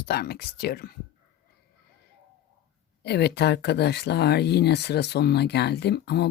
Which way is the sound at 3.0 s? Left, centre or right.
Left.